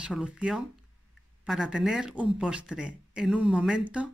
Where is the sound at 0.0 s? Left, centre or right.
Centre.